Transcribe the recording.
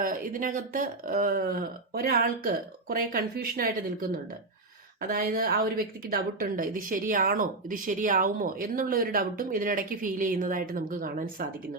ഇതിനകത്ത് ഒരാൾക്ക് കുറെ കൺഫ്യൂഷനായിട്ട് നിൽക്കുന്നുണ്ട്. അതായത് ആ ഒരു വ്യക്തിക്ക് ഡൗട്ടുണ്ട്, ഇത് ശരിയാണോ, ഇത് ശരിയാവുമോ എന്നുള്ള ഒരു ഡൗട്ടും ഇതിനിടയ്ക്ക് ഫീൽ ചെയ്യുന്നതായിട്ട് നമുക്ക് കാണാൻ സാധിക്കുന്നു.